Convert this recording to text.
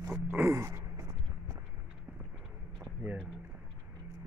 Yan.